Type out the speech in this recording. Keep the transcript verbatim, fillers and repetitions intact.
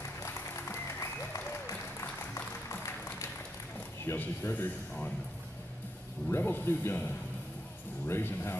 Chelsea Frederick on Rebels New Gun, Raising House.